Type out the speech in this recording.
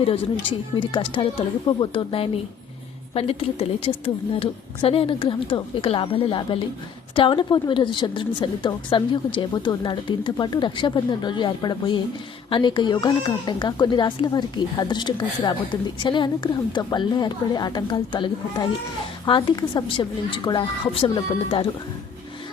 రోజు నుంచి వీరి కష్టాలు తొలగిపోబోతున్నాయని పండితులు తెలియజేస్తూ ఉన్నారు. శని అనుగ్రహంతో ఇక లాభాలే లాభాలు. శ్రావణ పౌర్ణమి రోజు చంద్రుని శనితో సంయోగం చేయబోతూ ఉన్నాడు. దీంతో పాటు రక్షాబంధన్ రోజు ఏర్పడబోయే అనేక యోగాల కారణంగా కొన్ని రాశుల వారికి అదృష్టం కలిసి రాబోతుంది. శని అనుగ్రహంతో పనుల్లో ఏర్పడే ఆటంకాలు తొలగిపోతాయి. ఆర్థిక సమస్యల నుంచి కూడా ఉపశమనం పొందుతారు.